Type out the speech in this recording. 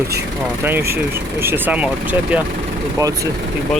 O, ten już się samo odczepia. Tych bolców.